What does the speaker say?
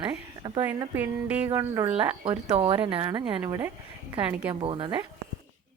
അപ്പോൾ ഇന്ന് പിണ്ടി കൊണ്ടുള്ള ഒരു തോരനാണ് ഞാനിവിടെ കാണിക്കാൻ പോകുന്നത്.